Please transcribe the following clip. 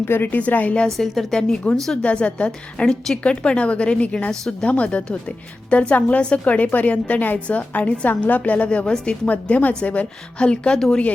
Impurities राहिल्या असेल तर त्या निघूनसुद्धा जातात आणि चिकटपणा वगैरे निघण्याससुद्धा मदत होते. तर चांगलं असं कडेपर्यंत न्यायचं आणि चांगलं आपल्याला व्यवस्थित मध्यम आचेवर हलका धूर.